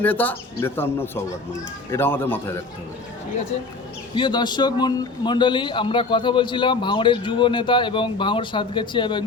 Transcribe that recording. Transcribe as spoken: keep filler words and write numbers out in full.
নেতা, নেতার নাম শওকত মোল্লা, এটা আমাদের মাথায় রাখতে হবে। ঠিক আছে, প্রিয় দর্শক মন- মণ্ডলী, আমরা কথা বলছিলাম ভাঙড়ের যুব নেতা এবং ভাঙড় সাতগাছি এবং।